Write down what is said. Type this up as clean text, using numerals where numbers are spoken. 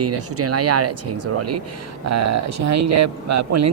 နဲ့ shooting လိုက်ရတဲ့အချိန်ဆိုတော့လေအရမ်းကြီးလဲပွင့်လင်း။